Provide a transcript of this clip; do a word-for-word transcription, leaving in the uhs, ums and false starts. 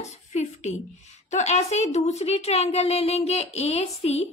Fifteen. तो ऐसे ही दूसरी ट्रायंगल ले लेंगे ए सी।